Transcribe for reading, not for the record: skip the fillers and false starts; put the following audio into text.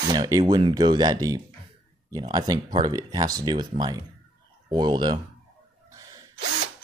You know, it wouldn't go that deep. You know, I think part of it has to do with my oil though.